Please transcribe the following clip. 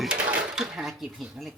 คิดหาเก็บเห็ดนั่นเลย